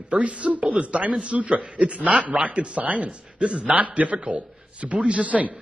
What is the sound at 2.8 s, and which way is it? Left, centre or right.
Speech, right.